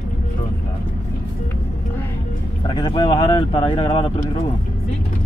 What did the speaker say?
Frontal. ¿Para qué se puede bajar el para ir a grabar otro micrófono? Sí.